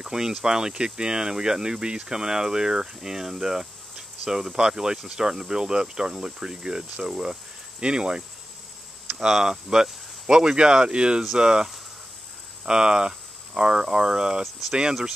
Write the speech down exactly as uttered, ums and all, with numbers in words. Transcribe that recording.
The queen's finally kicked in, and we got new bees coming out of there, and uh, so the population's starting to build up, starting to look pretty good. So uh, anyway, uh, but what we've got is uh, uh, our, our uh, stands are